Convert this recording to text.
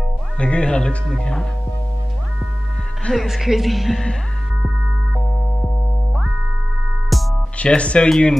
Look at how it looks in the camera. That looks crazy. Just so you